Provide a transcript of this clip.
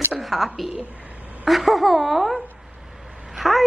So happy. Aww. Hi.